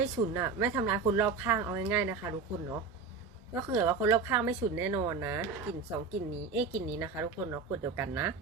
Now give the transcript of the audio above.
ไม่ฉุนอะไม่ทำร้ายคนรอบข้างเอาง่ายๆนะคะทุกคนเนาะ ก็คือว่าคนรอบข้างไม่ฉุนแน่นอนนะกลิ่นสองกลิ่นนี้เอ้ยกลิ่นนี้นะคะ ทุกคนเนาะขวดเดียวกันนะ